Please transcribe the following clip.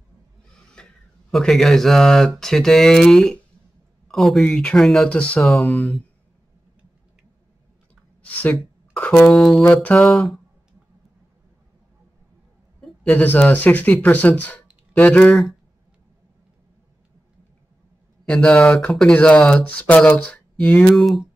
Okay guys, today I'll be trying out this Cicolata. It is 60% bitter, and the company's spelled out U.